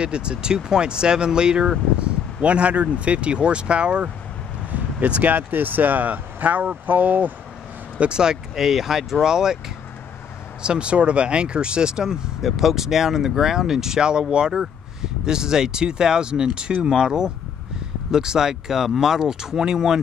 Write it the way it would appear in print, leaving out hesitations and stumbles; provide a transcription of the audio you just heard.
It's a 2.7 liter, 150 horsepower. It's got this PowerPole, looks like a hydraulic, some sort of an anchor system that pokes down in the ground in shallow water. This is a 2002 model. Looks like model 21.